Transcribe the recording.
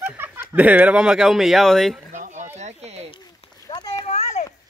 De veras vamos a quedar humillados ahí. No, o sea que... ¿Dónde llegó Alex?